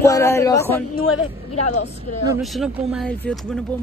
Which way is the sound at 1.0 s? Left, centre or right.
Left.